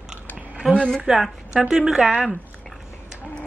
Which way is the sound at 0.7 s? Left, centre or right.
Centre.